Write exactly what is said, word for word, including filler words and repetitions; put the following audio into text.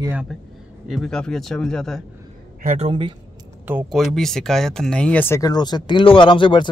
यहाँ पे, ये भी काफ़ी अच्छा मिल जाता है। हेडरूम भी, तो कोई भी शिकायत नहीं है। सेकंड रो से तीन लोग आराम से बैठ सकते।